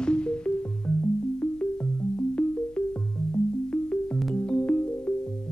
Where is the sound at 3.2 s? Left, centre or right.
Centre.